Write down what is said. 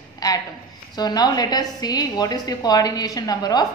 atom. So now let us see what is the coordination number of